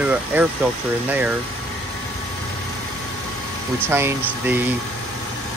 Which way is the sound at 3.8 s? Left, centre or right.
Centre.